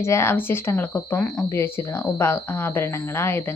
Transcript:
അവശിഷ്ടങ്ങൾക്കൊപ്പം ഉപയോഗിച്ചിരുന്ന ആഭരണങ്ങൾ, ആയുധങ്ങൾ.